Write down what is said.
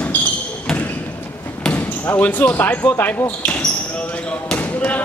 来，稳住，打一波，打一波。